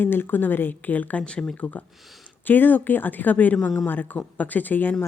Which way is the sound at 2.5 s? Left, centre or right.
Left.